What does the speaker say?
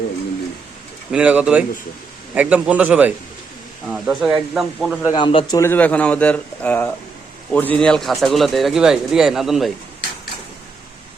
মিলিটা কত ভাই? একদম 1500 ভাই। হ্যাঁ, দর্শক, একদম 1500 টাকা। আমরা চলে যাবো এখন আমাদের অরিজিনাল খাঁচাগুলোতে। এটা কি ভাই? এদিকে আয়, নাদন ভাই।